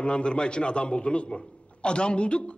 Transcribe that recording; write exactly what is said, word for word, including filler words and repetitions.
Canlandırma için adam buldunuz mu? Adam bulduk.